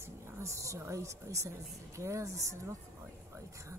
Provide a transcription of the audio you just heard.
To be honest with you, I said to the girls, I said, look, I can't.